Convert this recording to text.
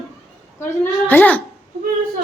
Hala!